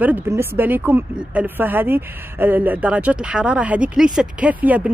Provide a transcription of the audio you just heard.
برد بالنسبة لكم، فهذه درجات الحرارة هذيك ليست كافيه.